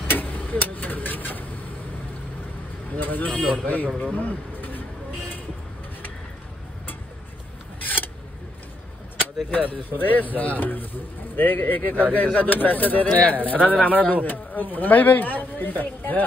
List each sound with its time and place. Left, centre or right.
0.1 s vehicle: left
3.0 s a man's voice: left
7.8 s scissors: left
9.5 s speech: left